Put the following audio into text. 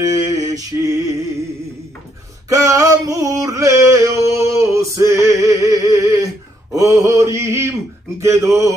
בראשית כאמור לעושה אורים גדולים.